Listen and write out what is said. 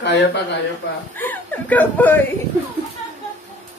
Kaya pa, kaya pa. Cowboy.